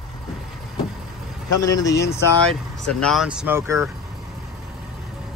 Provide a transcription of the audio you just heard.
Coming into the inside, it's a non-smoker.